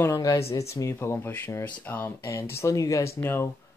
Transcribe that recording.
Going on, guys? It's me, Pokemon Plush Universe, and just letting you guys know,